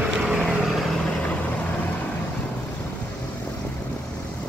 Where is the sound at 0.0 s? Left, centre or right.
Centre.